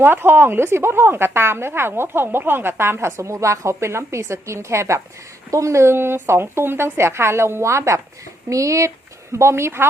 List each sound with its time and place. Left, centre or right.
0.0 s a woman's voice: right